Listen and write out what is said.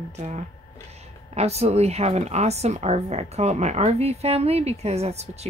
And absolutely have an awesome RV. I call it my RV family because that's what you